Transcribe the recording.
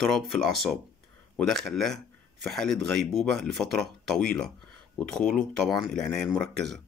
اضطراب في الأعصاب، وده خلاه في حالة غيبوبة لفترة طويلة ودخوله طبعا العناية المركزة.